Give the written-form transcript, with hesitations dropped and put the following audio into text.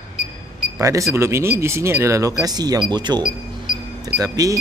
Pada sebelum ini, di sini adalah lokasi yang bocor. Tetapi